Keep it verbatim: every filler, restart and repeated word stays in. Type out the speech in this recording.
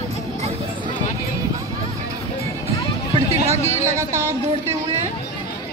प्रतिभागी लगातार दौड़ते हुए।